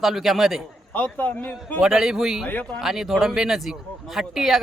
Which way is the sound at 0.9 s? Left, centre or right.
Left.